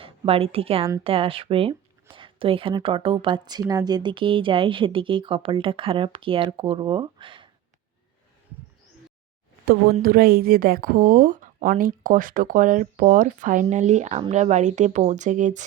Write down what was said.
বাড়ি থেকে আনতে আসবে। তো এখানে টোটোও পাচ্ছি না, যেদিকেই যাই সেদিকেই কপালটা খারাপ, কি আর করব। তো বন্ধুরা এই যে দেখো, অনেক কষ্ট করার পর ফাইনালি আমরা বাড়িতে পৌঁছে গেছি।